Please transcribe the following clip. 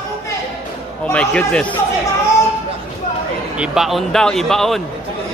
Oh my goodness. Ibaon daw, ibaon.